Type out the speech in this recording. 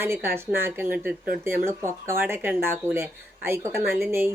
കഷ്ണാക്കി അങ്ങോട്ട് ഇട്ടുകൊടുത്ത് നമ്മൾ പൊക്കവടയൊക്കെ ഉണ്ടാക്കൂലേ, അതിക്കൊക്കെ നല്ല.